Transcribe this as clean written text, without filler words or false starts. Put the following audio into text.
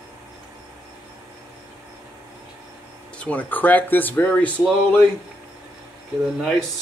Just want to crack this very slowly. Get a nice